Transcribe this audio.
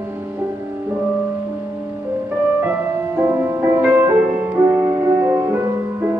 (no speech)